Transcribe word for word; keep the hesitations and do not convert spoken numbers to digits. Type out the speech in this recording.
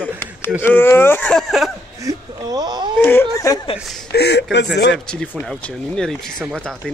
كنزعزع بالتليفون عاوتاني. ناري ابتسام غتعطيني.